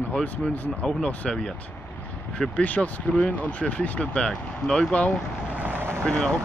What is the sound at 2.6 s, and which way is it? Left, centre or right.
Speech, left.